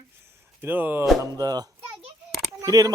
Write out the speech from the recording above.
ಇದು ನಮ್ದು. ಹಿರಿಯರು.